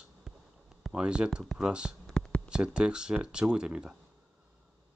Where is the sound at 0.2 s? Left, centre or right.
Centre.